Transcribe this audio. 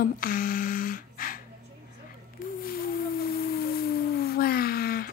Ah.